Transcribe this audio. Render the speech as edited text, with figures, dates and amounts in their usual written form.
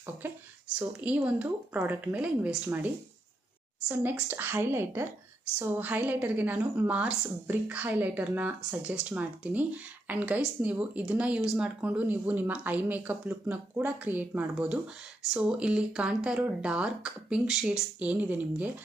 Okay, so ಈ ಒಂದು product ಮೇಲೆ ಇನ್ವೆಸ್ಟ್ ಮಾಡಿ. So next highlighter. So ಹೈಲೈಟರ್ಗೆ ನಾನು ಮಾರ್ಸ್ ಬ್ರಿಕ್ ಹೈಲೈಟರ್ನ ಸಜೆಸ್ಟ್ ಮಾಡ್ತೀನಿ. ಆ್ಯಂಡ್ ಗೈಸ್, ನೀವು ಇದನ್ನು ಯೂಸ್ ಮಾಡಿಕೊಂಡು ನೀವು ನಿಮ್ಮ I makeup ಲುಕ್ನ ಕೂಡ ಕ್ರಿಯೇಟ್ ಮಾಡ್ಬೋದು. ಸೊ ಇಲ್ಲಿ ಕಾಣ್ತಾ ಇರೋ dark pink shades ಏನಿದೆ ನಿಮಗೆ.